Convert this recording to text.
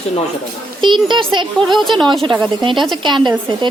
900 টাকা। তিনটার সেট পড়বে হচ্ছে 900 টাকা। দেখুন এটা হচ্ছে ক্যান্ডেল সেট।